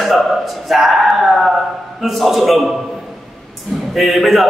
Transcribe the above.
Tập trị giá hơn 6 triệu đồng. Thì bây giờ.